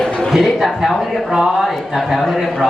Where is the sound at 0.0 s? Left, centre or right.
Centre.